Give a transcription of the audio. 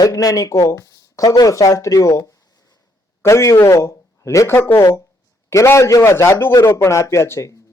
વૈજ્ઞાનિકો, ખગોળશાસ્ત્રીઓ, કવિઓ, લેખકો, કેલાલ જેવા જાદુગરો પણ આપ્યા છે.